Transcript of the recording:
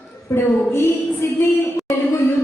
ఇప్పుడు ఈ Sydney Telugu youth.